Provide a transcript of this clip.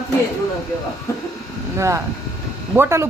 જૂનો કેવા. હા, બોટલ.